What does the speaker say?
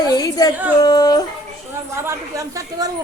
এই দেখো।